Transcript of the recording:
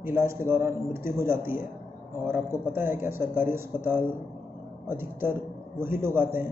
इलाज के दौरान मृत्यु हो जाती है। और आपको पता है क्या, सरकारी अस्पताल अधिकतर वही लोग आते हैं।